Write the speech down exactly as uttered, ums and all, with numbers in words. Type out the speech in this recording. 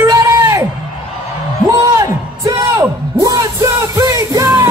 Ready? One, two, one, two, three, go!